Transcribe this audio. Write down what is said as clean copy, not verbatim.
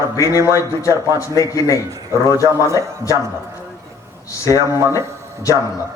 বিনিময় 2 4 5 নেকি নেই। রোজা মানে জান্নাত, সিয়াম মানে জান্নাত।